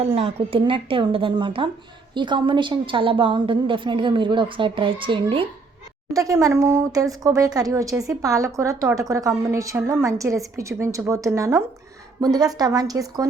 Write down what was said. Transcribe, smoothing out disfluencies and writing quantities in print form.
నాకు తిన్నట్టే ఉండదన్నమాట. ఈ కాంబినేషన్ చాలా బాగుంటుంది. డెఫినెట్గా మీరు కూడా ఒకసారి ట్రై చేయండి. ఇంతకీ మనము తెలుసుకోబోయే కర్రీ వచ్చేసి పాలకూర తోటకూర కాంబినేషన్లో మంచి రెసిపీ చూపించబోతున్నాను. ముందుగా స్టవ్ ఆన్ చేసుకొని